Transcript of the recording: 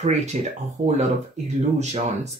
Created a whole lot of illusions.